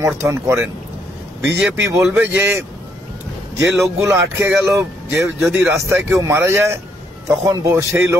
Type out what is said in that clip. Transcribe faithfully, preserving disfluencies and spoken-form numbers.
সমর্থন করেন। বিজেপি বলবে যে যে লোকগুলো আটকে গেল, যে যদি রাস্তায় কেউ মারা যায় তখন সেই লোক।